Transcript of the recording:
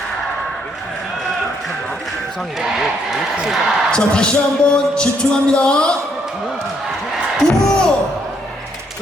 자, 다시 한번 집중합니다. 9.